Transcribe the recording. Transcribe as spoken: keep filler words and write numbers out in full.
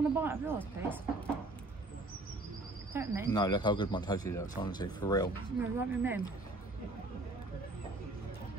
Want a bite of yours, please? Don't mean. No, look how good my toastie looks, honestly, for real. No, don't be mean.